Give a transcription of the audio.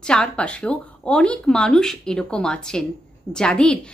চারপাশেও অনেক মানুষ এরকম আছেন যাদের